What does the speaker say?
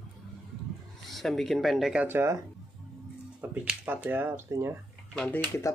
Saya bikin pendek aja, lebih cepat ya artinya. Nanti kita